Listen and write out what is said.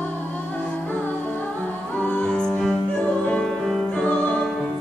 You.